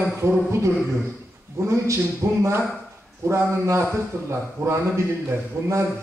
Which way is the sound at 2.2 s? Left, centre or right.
Right.